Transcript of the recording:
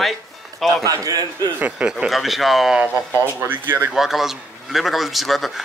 Top. Tá pagando. O Gabi tinha uma Falcon ali que era igual aquelas. Lembra aquelas bicicletas?